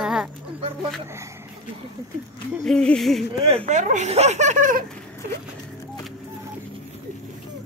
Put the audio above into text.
El perro. ¡Eh, el perro!